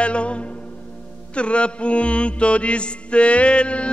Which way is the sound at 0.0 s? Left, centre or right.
Left.